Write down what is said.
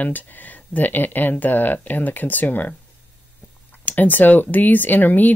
and the consumer. And so these intermediaries.